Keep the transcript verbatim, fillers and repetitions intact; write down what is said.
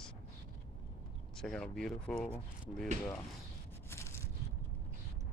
Check how beautiful these are.